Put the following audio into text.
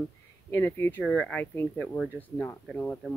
In the future, I think that we're just not going to let them.